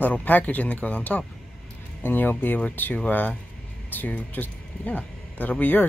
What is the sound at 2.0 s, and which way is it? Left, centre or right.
Speech, left.